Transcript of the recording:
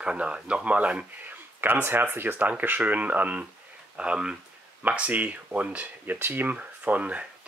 Kanal. Nochmal ein ganz herzliches Dankeschön an Maxi und ihr Team von